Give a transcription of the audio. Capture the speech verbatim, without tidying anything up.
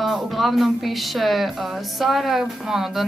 Uglavnom piše Sara, ono, do